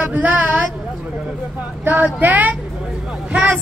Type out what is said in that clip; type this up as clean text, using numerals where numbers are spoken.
Blood, the dead has.